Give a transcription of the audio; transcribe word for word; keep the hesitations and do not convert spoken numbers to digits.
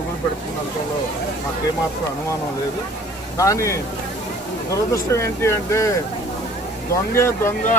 పెడుతున్నంతలో మాకేమాత్రం అనుమానం లేదు. కానీ దురదృష్టం ఏంటి అంటే దొంగే దొంగ.